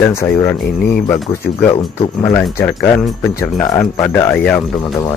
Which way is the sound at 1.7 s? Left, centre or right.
Centre.